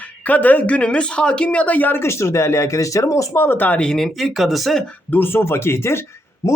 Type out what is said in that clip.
Kadı günümüz hakim ya da yargıçtır değerli arkadaşlarım. Osmanlı tarihinin ilk kadısı Dursun Fakih'tir.